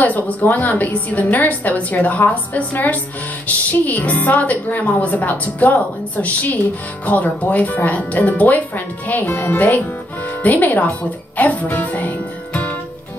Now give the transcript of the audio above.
What was going on, but you see, the nurse that was here, the hospice nurse, she saw that Grandma was about to go, and so she called her boyfriend, and the boyfriend came, and they made off with everything.